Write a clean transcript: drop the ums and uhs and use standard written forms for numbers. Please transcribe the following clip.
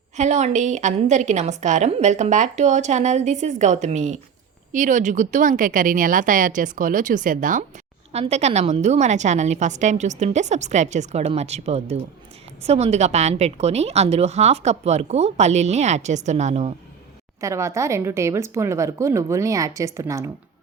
Hello అండి, అందరికీ నమస్కారం. Welcome back to our channel. This is Gautami. ఈరోజు గుత్తి వంకాయ కర్రీని ఎలా తయారు చేసుకోవాలో చూసేద్దాం. అంతకన్నా ముందు మన ఛానల్ని ఫస్ట్ టైం చూస్తుంటే సబ్స్క్రైబ్ చేసుకోవడం మర్చిపోవద్దు. సో ముందుగా ప్యాన్ పెట్టుకొని అందులో హాఫ్ కప్ వరకు పల్లీల్ని యాడ్ చేస్తున్నాను. తర్వాత 2 టేబుల్ స్పూన్ల వరకు నువ్వుల్ని యాడ్ చేస్తున్నాను.